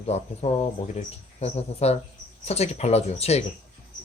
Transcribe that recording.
또 앞에서 먹이를 이렇게 살살살살 살짝 이렇게 발라줘요. 체액을.